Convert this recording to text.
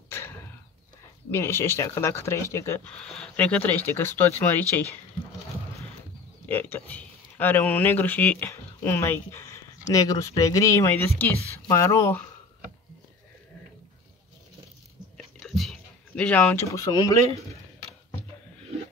Bine și ăștia, că dacă trăiește, că cred că trăiește, că sunt toți măricei. Ia uitați. Are unul negru și un mai negru spre gri, mai deschis, maro. Ia uitați. Deja au început să umble.